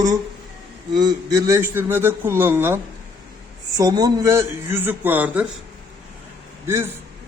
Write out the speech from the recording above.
Birleştirmede kullanılan somun ve yüzük vardır. Biz